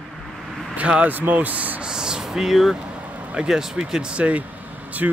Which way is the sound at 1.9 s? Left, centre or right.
Centre.